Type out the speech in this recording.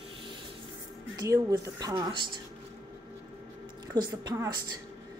Deal with the past, because the past